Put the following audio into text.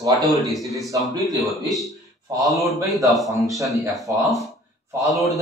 Whatever it is, it is completely your wish, followed by the function f of, followed.